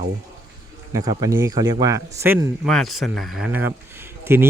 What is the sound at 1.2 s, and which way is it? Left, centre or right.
Speech, centre.